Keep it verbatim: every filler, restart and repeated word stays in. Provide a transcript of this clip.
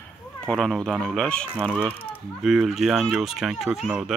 Qora novdani ulash. Mana bu bu yilgi yangi o'sgan ko'k novda.